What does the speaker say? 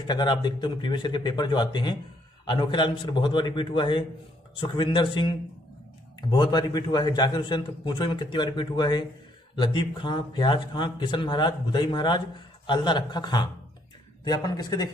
अगर आप देखते हो प्रीवियस ईयर के पेपर जो आते हैं, अनोखेलाल मिश्र बहुत बार रिपीट हुआ है, सुखविंदर सिंह बहुत बार रिपीट हुआ है, जाकिर हुसैन तो पूछो ही में कितनी बार रिपीट हुआ है, लतीफ़ खां, फयाज खां, किशन महाराज, गुदई महाराज, अल्लाह रखा खां। तो ये अपन किसके देखें?